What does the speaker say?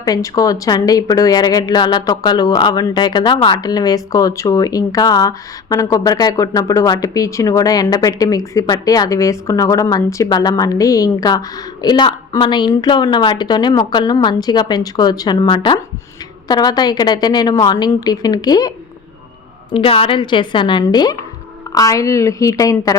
పెంచుకోవచ్చు అండి. ఇప్పుడు ఎర్రగడ్డలు అలా తొక్కలు అవి ఉంటాయి కదా, వాటిని వేసుకోవచ్చు. ఇంకా మనం కొబ్బరికాయ కొట్టినప్పుడు వాటి పీచుని కూడా ఎండబెట్టి మిక్సీ పట్టి అది వేసుకున్నా కూడా మంచి బలం అండి. ఇంకా ఇలా మన ఇంట్లో ఉన్న వాటితోనే మొక్కలను మంచిగా పెంచుకోవచ్చు అనమాట. తర్వాత ఇక్కడైతే నేను మార్నింగ్ టిఫిన్కి గారెలు చేశానండి. ఆయిల్ హీట్ అయిన తర్వాత.